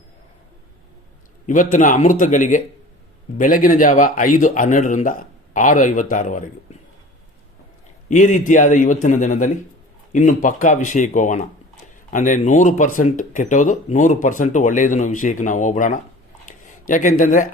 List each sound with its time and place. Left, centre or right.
1.5 s speech: left
8.1 s speech: left